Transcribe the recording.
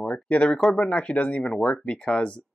Work. Yeah, the record button actually doesn't even work because